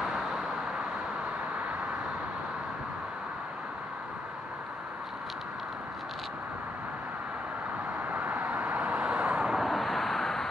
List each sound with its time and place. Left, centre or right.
0.1 s vehicle: right
8.1 s vehicle: right
9.6 s vehicle: centre